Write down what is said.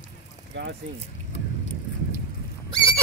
Raj Singh.